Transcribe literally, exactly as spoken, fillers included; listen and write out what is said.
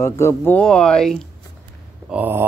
A good boy. Oh.